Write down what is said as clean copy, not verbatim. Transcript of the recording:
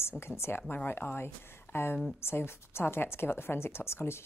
and couldn't see out of my right eye. So sadly I had to give up the forensic toxicology.